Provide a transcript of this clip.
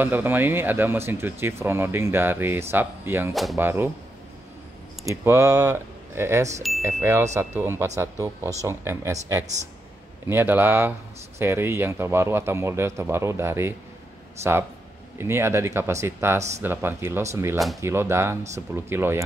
Teman-teman, ini ada mesin cuci front loading dari Sharp yang terbaru, tipe ES FL1410MSX. Ini adalah seri yang terbaru atau model terbaru dari Sharp. Ini ada di kapasitas 8 kilo, 9 kilo, dan 10 kilo. Yang